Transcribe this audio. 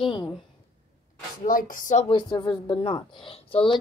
Game. It's like Subway Surfers, but not. So let's.